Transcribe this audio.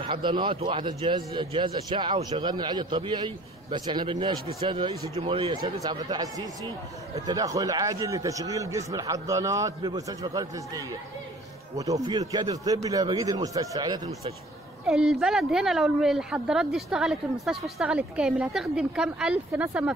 حضانات واحدث جهاز اشعه وشغلنا العلاج الطبيعي، بس إحنا بنناشد السيد رئيس الجمهورية السيد عبد الفتاح السيسي التدخل العاجل لتشغيل جسم الحضانات بمستشفى قرية اللاذقيه وتوفير كادر طبي لبقية المستشفى، عيادات المستشفى. البلد هنا لو الحضارات دي اشتغلت والمستشفى اشتغلت كامل هتخدم كام ألف نسمة؟